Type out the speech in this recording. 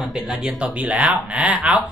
ມັນເປັນລາດຽນຕໍ່ວິແລ້ວນະ. ເອົາ.